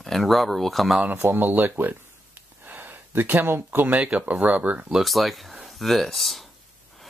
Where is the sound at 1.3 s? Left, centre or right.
Right.